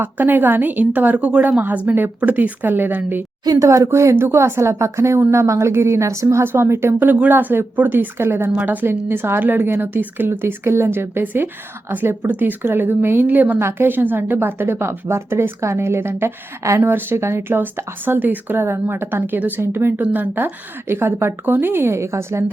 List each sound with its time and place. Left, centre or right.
0.0 s a woman's voice: right
3.4 s speech: right
3.7 s a woman's voice: right